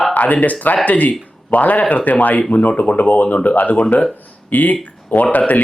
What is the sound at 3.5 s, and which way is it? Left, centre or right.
Speech, left.